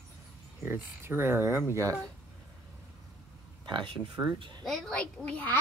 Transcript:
Here's the terrarium. We got passion fruit. It's like we had.